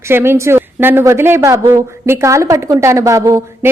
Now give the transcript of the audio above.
క్షమించు, నన్ను వదిలే బాబు, నీ కాలు పట్టుకుంటాను బాబు.